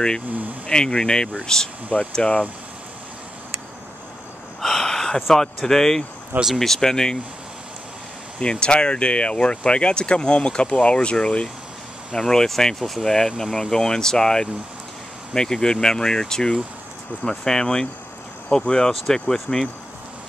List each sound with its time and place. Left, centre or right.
0.7 s speech: centre
4.6 s a sound: centre
5.3 s speech: centre
8.4 s speech: centre
12.1 s speech: centre